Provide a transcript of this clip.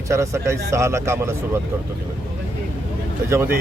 बिचारा सकाळी 6ला कामाला सुरुवात करतो की नाही. त्याच्यामध्ये.